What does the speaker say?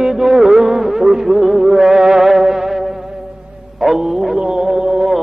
ويزيدهم خشوعا. الله.